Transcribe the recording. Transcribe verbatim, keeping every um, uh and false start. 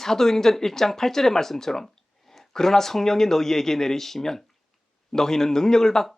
사도행전 일 장 팔 절의 말씀처럼 그러나 성령이 너희에게 내리시면 너희는 능력을 받고